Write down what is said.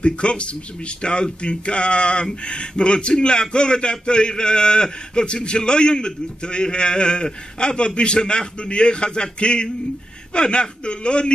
אפיקורסים שמשתלטים כאן ורוצים לעקור את התורה, רוצים שלא ילמדו תורה, אף על פי שאנחנו נהיה חזקים ואנחנו לא.